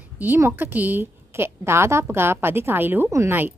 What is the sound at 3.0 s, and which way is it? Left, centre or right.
Speech, right.